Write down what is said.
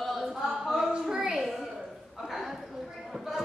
A home. Tree. Okay. But